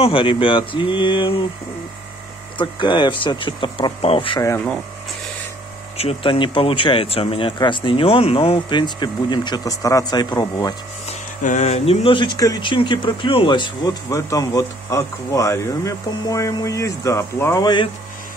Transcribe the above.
Ребят, и такая вся что-то пропавшая, но что-то не получается у меня красный неон, но в принципе будем что-то стараться и пробовать. Немножечко личинки проклюнулось вот в этом вот аквариуме, по-моему, есть, да, плавает.